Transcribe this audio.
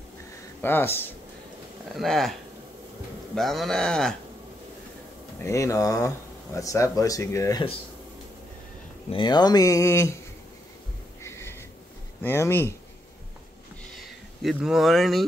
Ross, ano na? Bangon na. Ayun o. What's up, boys and girls? Naomi! Naomi! Good morning.